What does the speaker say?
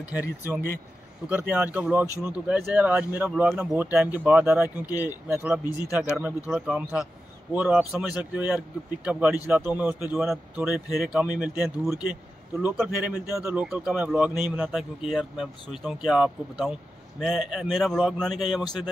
खैरियत से होंगे। तो करते हैं आज का व्लॉग शुरू। तो गाइस यार आज मेरा व्लॉग ना बहुत टाइम के बाद आ रहा है, क्योंकि मैं थोड़ा बिजी था, घर में भी थोड़ा काम था। और आप समझ सकते हो यार, पिकअप गाड़ी चलाता हूँ मैं, उस पर जो है ना थोड़े फेरे कम ही मिलते हैं दूर के, तो लोकल फेरे मिलते हैं, तो लोकल का मैं व्लॉग नहीं बनाता, क्योंकि यार मैं सोचता हूँ क्या आपको बताऊँ। मेरा व्लॉग बनाने का यह मकसद है।